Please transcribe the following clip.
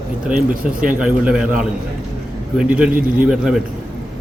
ഇത്രയും ബിസിനസ് ചെയ്യാൻ കഴിവുള്ള വേറെ ആളില്ല. 2020 ദിലീപേട്ടനെ പറ്റുള്ളൂ.